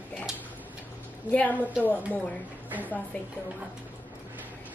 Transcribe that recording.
That. Yeah, I'm gonna throw up more if I fake throw up.